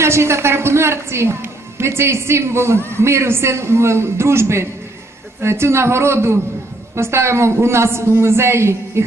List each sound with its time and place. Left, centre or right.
0.0 s a woman's voice: right